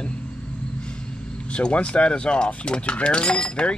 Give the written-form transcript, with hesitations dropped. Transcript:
So once that is off, you want to very, very